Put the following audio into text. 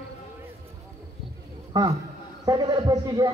हाँ सर की तरफ पेश कीजिए।